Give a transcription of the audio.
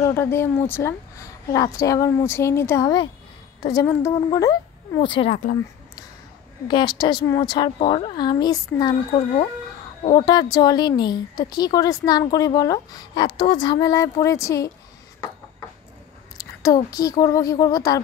ওটা দিয়ে মুছলাম, রাত্রে আবার মুছেই নিতে হবে, তো যেমন তেমন করে মুছে রাখলাম। গ্যাস ট্যাস মোছার পর আমি স্নান করব, ওটা জলই নেই, তো কী করে স্নান করি বলো, এত ঝামেলায় পড়েছি। তো কী করব কী করব।